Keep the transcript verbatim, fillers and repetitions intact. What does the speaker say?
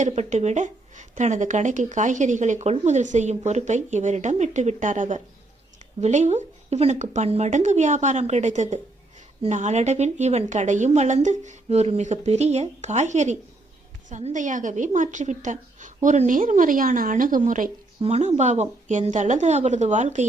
ஏற்பட்டுவிட தனது கடைக்கு காய்கறிகளை கொள்முதல் செய்யும் பொறுப்பை இவரிடம் விட்டுவிட்டார் அவர். விளைவு, இவனுக்கு பன்மடங்கு வியாபாரம் கிடைத்தது. நாளடைவில் இவன் கடையும் வளர்ந்து ஒரு மிகப்பெரிய காய்கறி சந்தையாகவே மாற்றிவிட்டான். ஒரு நேர்மறையான அணுகுமுறை, மனோபாவம் எந்த அளவு அவரது வாழ்க்கையை